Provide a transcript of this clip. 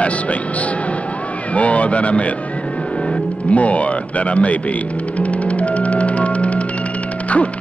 Sphinx. More than a myth. More than a maybe. Good.